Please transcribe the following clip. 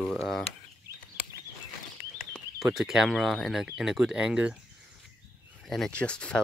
Put the camera in a good angle, and it just fell.